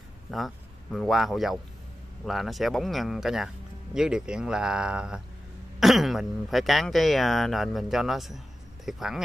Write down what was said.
Đó, mình qua hồ dầu là nó sẽ bóng nha cả nhà, với điều kiện là mình phải cán cái nền mình cho nó thiệt phẳng.